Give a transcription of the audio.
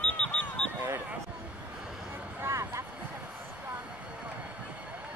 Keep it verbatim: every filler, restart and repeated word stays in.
There it is. Yeah, that's because I have a strong core.